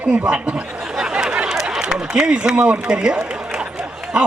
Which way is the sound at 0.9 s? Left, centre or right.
Centre.